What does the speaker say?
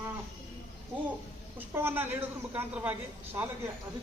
ಹೂ ಪುಷ್ಪವನ್ನು ನೀಡೋದ್ರ ಮುಖಾಂತರವಾಗಿ ಶಾಲೆಗೆ.